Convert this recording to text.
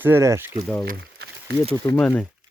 Сережки дало. Є тут у мене.